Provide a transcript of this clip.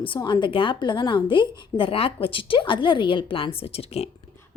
So அந்த கேப்பில் தான் நான் வந்து இந்த ரேக் வச்சுட்டு அதில் ரியல் பிளான்ட்ஸ் வச்சுருக்கேன்.